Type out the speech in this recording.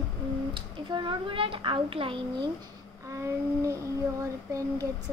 If you're not good at outlining and your pen gets